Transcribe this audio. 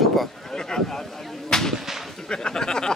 Super.